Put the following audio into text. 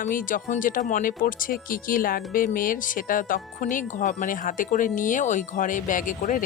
আমি যখন যেটা মনে পড়ছে কি কি লাগবে মেয়ের, সেটা তখনই মানে হাতে করে নিয়ে ওই ঘরে ব্যাগে করে।